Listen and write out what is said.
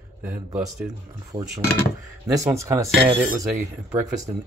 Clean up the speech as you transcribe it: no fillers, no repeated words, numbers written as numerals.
That had busted, unfortunately. And this one's kind of sad. It was a breakfast in